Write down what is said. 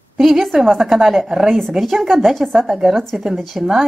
Приветствуем вас на канале Раиса Горяченко, дача, сад, огород, цветы. Начинаем.